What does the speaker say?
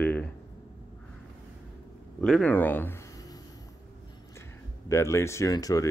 The living room that leads you into